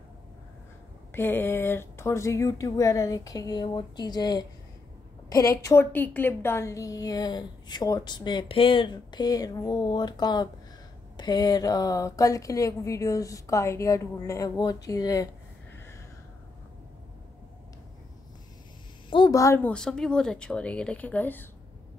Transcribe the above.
फिर थोड़े से यूट्यूब वगैरह देखेंगे, वो चीज़ें, फिर एक छोटी क्लिप डालनी है शॉर्ट्स में, फिर वो और काम, फिर कल के लिए एक वीडियोस का आइडिया ढूंढना है, वो चीज़ें। वो बाहर मौसम भी बहुत अच्छा हो रही है, देखिए गाइस।